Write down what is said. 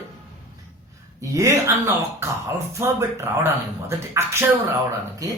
ఏ అన్న ఒక్క ఆల్ఫాబెట్ రావడానికి, మొదటి అక్షరం రావడానికి.